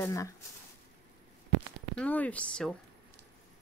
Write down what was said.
Ну и все.